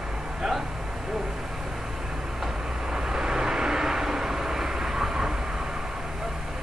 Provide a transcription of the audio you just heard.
Ja?